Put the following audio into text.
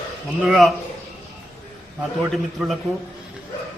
ముందుగా నా తోటి మిత్రులకు,